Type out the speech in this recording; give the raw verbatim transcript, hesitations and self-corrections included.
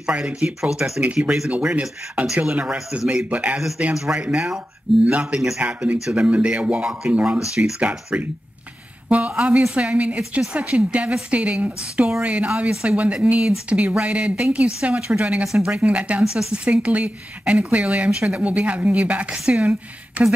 Fighting, keep protesting, and keep raising awareness until an arrest is made. But as it stands right now, nothing is happening to them, and they are walking around the streets scot-free. Well, obviously, I mean, it's just such a devastating story and obviously one that needs to be righted. Thank you so much for joining us and breaking that down so succinctly and clearly. I'm sure that we'll be having you back soon because.